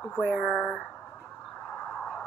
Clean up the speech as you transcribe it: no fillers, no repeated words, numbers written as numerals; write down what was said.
Where.